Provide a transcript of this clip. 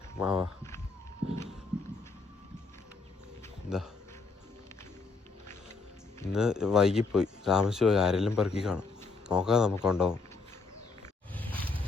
മാവാ. എന്താ ഇന്ന് വൈകിപ്പോയി, താമസിച്ചു പോയി. ആരെങ്കിലും പെറുക്കി കാണും. നോക്കാം നമുക്കുണ്ടോ.